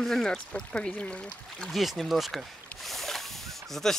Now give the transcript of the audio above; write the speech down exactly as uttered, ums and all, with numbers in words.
Замерз, по- по-видимому. Есть немножко. Зато.